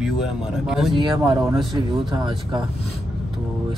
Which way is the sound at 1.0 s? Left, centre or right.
Centre.